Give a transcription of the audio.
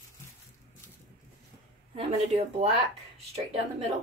And I'm going to do a black straight down the middle.